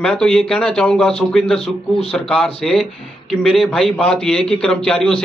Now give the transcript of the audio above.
मैं तो ये कहना चाहूँगा सुखविंदर सुक्खू सरकार से कि मेरे भाई, बात ये है कि कर्मचारियों से।